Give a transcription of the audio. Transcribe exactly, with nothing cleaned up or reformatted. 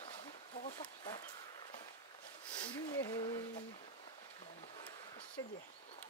Тоҕотохтор. Үрүҥ өссө диэ.